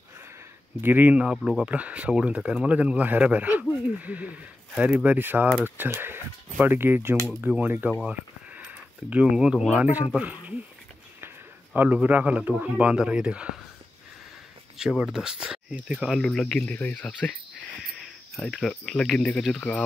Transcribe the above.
Green आप लोग अपना सगुड़ियों तक मतलब जन मतलब हरा भरा हरी भरी सार चल पड़ गए गेहूं गंवार। तो गेहूं तो होना नहीं पर आलू भी रखा तो बांदर। ये देखा जबरदस्त, ये देखा आलू लगिन देखा हिसाब से इसका लगिन देखा जिसका।